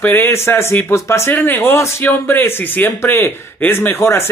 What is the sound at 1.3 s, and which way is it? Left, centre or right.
Speech, left.